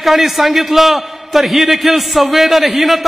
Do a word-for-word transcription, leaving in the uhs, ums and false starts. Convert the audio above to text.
ठिकाणी सांगितलं तर ही देखील संवेदनहीनता.